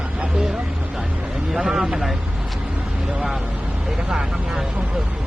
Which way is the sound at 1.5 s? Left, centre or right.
Centre.